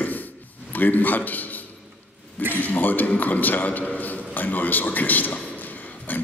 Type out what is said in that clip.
Bremen hat mit diesem heutigen Konzert ein neues Orchester. Ein